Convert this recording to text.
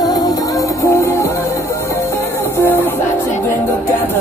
마치 된 것 같아.